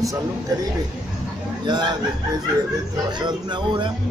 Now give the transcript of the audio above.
Salón Caribe, ya después de haber trabajado una hora.